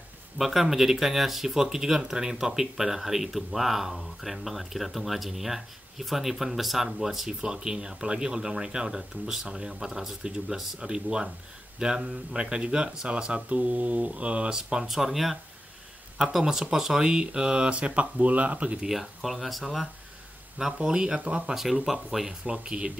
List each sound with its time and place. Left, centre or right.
0.4 s speech: centre; by 14.5 s right
14.5 s speech: centre
16.3 s speech: centre; by 18.8 s right
18.8 s speech: centre
20.7 s speech: centre
21.5 s speech: centre
22.4 s speech: right